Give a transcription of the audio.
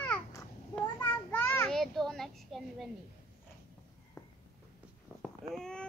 Dona. Dona kishken weni.